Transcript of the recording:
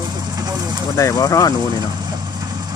ว่าได้บ่เนาะหนูนี่เนาะ